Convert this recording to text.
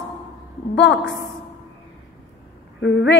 Box.